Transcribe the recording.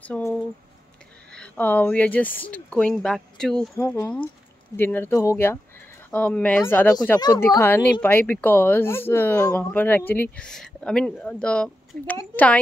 So we are just going back to home. Dinner तो हो गया। मैं ज़्यादा कुछ आपको दिखा नहीं पाई because वहाँ पर actually, I mean, the time.